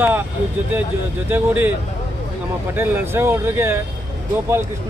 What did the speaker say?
ಇವ್ರ ಜೊತೆಗೂಡಿ ನಮ್ಮ ಪಟೇಲ್ ನರಸೇಗೌಡರಿಗೆ ಗೋಪಾಲ್ ಕೃಷ್ಣ.